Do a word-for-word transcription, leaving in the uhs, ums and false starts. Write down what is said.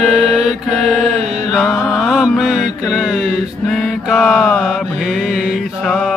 देखे राम कृष्ण का भेषा।